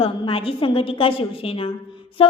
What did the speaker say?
माजी संघटिका शिवसेना, सौ.